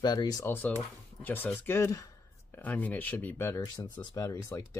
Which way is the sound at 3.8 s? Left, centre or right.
Left.